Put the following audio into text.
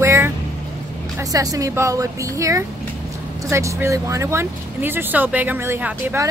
Where a sesame ball would be here, because I just really wanted one. And these are so big, I'm really happy about